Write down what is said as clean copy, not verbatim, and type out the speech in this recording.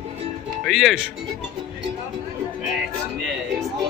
Ideš? Nie, je.